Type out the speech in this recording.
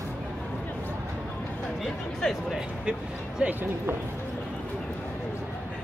めんどくさいそれ。じゃあ一緒に行くわ。